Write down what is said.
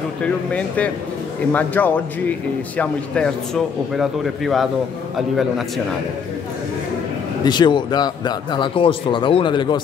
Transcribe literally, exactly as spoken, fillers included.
Ulteriormente, ma già oggi siamo il terzo operatore privato a livello nazionale. Dicevo, da, da, dalla costola, da una delle costole